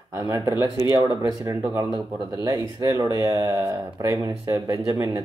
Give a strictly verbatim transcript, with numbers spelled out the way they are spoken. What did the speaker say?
அது மேட்டரில் சிரியாவோட பிரசிடெண்ட்டும் கலந்துக்க போகிறதில்ல. இஸ்ரேலோடைய பிரைம் மினிஸ்டர் பெஞ்சமின்.